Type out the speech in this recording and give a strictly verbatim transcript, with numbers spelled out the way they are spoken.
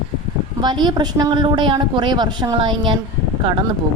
വലിയ പ്രശ്നങ്ങളിലൂടെയാണ് കുറേ വർഷങ്ങളായി ഞാൻ കടന്നു പോകുന്നത്.